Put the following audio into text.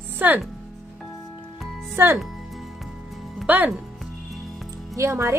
सन, सन, बन। ये हमारे।